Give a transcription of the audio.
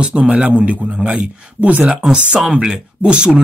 No malamu, ndeko na ngai, bozala ensemble, bosolola.